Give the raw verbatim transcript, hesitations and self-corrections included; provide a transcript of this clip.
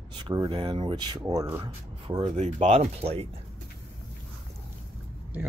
Screw it in, which order. For the bottom plate, you